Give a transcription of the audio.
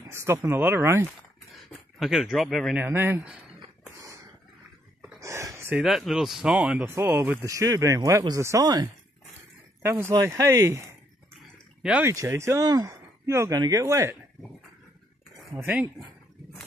Stopping a lot of rain. I get a drop every now and then. See, that little sign before with the shoe being wet was a sign. That was like, hey, Yoey Chaser, you're going to get wet, I think.